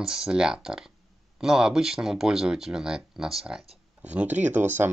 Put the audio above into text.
Транслятор. Но обычному пользователю на это насрать. Внутри этого самого